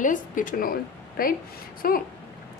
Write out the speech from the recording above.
is butanol, right? So